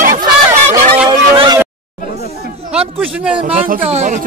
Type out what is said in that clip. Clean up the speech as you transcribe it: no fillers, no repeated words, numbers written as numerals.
हम कुछ नहीं मांगता है।